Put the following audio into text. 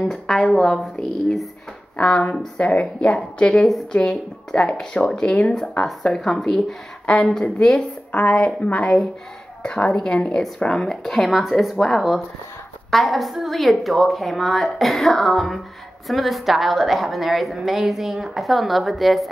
And I love these. So yeah, JJ's short jeans are so comfy. And this, my cardigan is from Kmart as well. I absolutely adore Kmart. Some of the style that they have in there is amazing. I fell in love with this.